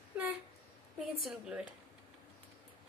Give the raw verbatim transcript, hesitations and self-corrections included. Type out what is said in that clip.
Meh, we can still glue it.